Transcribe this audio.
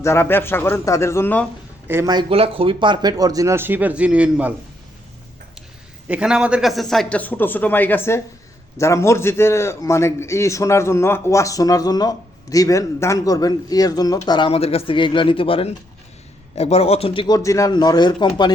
যারা ব্যবসা করেন তাদের জন্য এই মাইকগুলো খুবই পারফেক্ট, অরিজিনাল শিপের জিনুইন মাল। এখানে আমাদের কাছে চারটা ছোটো ছোটো মাইক আছে, যারা মসজিদের মানে শোনার জন্য, ওয়াজ শোনার জন্য দিবেন, দান করবেন ইয়ের জন্য, তারা আমাদের কাছ থেকে এগুলো নিতে পারেন। একবার অথেন্টিক অরিজিনাল নরওয়ের কোম্পানি।